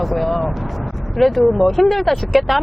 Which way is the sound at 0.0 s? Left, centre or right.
Centre.